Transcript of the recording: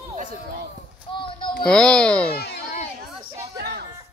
That's a drop. Oh.